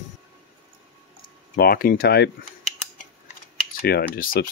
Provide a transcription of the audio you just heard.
Locking type. See how it just slips